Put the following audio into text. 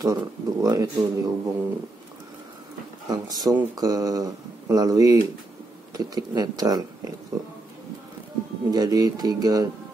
2 itu dihubung langsung ke melalui titik netral, yaitu menjadi 3.